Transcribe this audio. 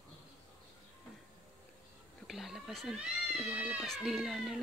Lumalabas dila nila.